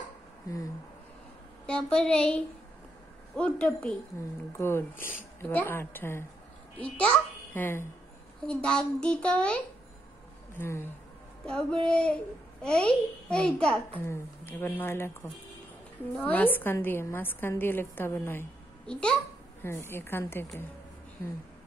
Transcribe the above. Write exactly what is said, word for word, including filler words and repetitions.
হুম। তারপরে এই উল্টো পি। হুম, গুড। এবার আট। হ্যাঁ। এটা? হ্যাঁ। দাগ দিতে হবে। হুম। তারপরে এই এই দাগ। হুম, এবার নয় লেখো। নয়। মাঝখান দিয়ে, মাঝখান দিয়ে লিখতে হবে নয়। এটা? হ্যাঁ, এখান থেকে। হুম।